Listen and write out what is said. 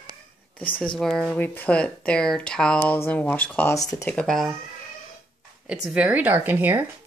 This is where we put their towels and washcloths to take a bath. It's very dark in here.